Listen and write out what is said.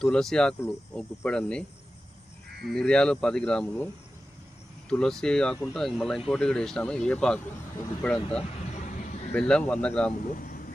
తులసి ఆకులు ఒక గుప్పెడన్ని, మిరియాలు 10 గ్రాములు, తులసి కాకుండా మళ్ళీ ఇంకోటి కూడా వేసినాను, వేపాకు ఒక గుప్పెడంత, బెల్లం 100 గ్రాములు.